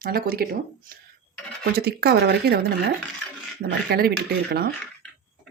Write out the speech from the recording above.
நல்லா கொதிக்கட்டும். கொஞ்சம் திக்காக வர வரைக்கும் இதை வந்து நம்ம இந்த மாதிரி கிளறி விட்டுக்கிட்டே இருக்கலாம்.